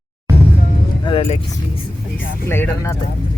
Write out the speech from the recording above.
അതെ, ലെഗ് സ്ലൈഡറിനകത്ത്.